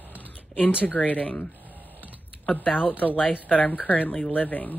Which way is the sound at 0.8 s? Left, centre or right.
Left.